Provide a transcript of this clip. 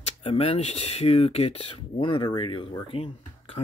I managed to get one of the radios working.